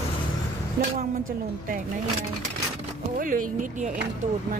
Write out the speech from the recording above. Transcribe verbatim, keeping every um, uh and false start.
ระวังมันจะหล่นแตกนะยาย โอ้ยเหลืออีกนิดเดียวเองตูดมัน